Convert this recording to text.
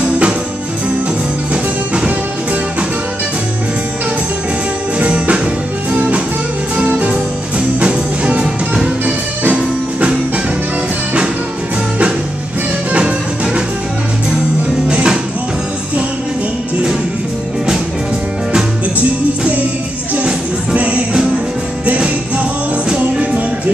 They call it a stormy Monday, but Tuesday is just as bad. They call a stormy Monday.